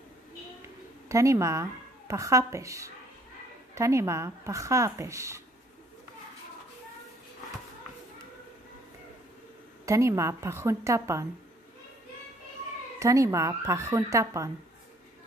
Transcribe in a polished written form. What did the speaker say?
Tanima paxapish. Tanima paxapish. Tanima paxuntapan. Tanima paxuntapan.